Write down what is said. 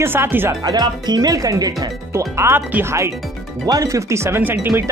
के साथ ही साथ अगर आप फीमेल कैंडिडेट हैं तो आपकी हाइट 157 सेंटीमीटर।